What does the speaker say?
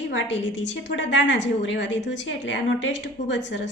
વાટી લીધી છે. થોડા દાણા જેવું રહેવા દીધું છે, એટલે આનો ટેસ્ટ ખૂબ જ સરસ.